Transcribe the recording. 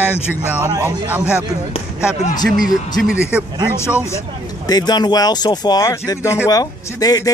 Managing now. I'm helping Jimmy the Hip Breed shows. They've done well so far. They've done well. They